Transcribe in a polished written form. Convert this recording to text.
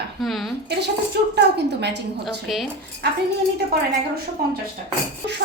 এটার সাথে চুটটাও কিন্তু ম্যাচিং হচ্ছে। আপনি নিয়ে নিতে পারেন 1150 টাকা।